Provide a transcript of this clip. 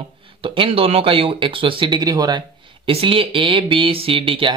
तो इन दोनों का योग 180 डिग्री हो रहा है, इसलिए ABCD क्या है?